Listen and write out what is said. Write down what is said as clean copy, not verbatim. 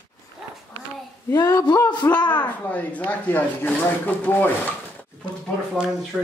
Butterfly. Yeah, butterfly. Butterfly, exactly, Isaac. You're right. Good boy. You put the butterfly on the tree.